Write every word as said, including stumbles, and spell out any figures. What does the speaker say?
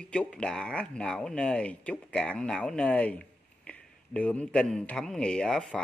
Chút đã não nề, chút cạn não nề, đượm tình thấm nghĩa.